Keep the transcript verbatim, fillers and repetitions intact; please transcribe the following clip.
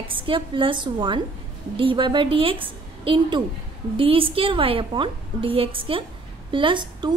X square plus one d y by d x into d square y upon d x square plus two.